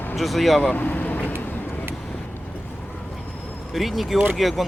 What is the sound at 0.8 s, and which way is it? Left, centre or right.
Vehicle, left.